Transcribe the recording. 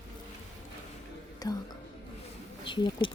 Так. Ще я куплю.